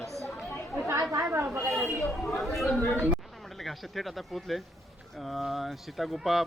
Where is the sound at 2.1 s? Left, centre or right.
Centre.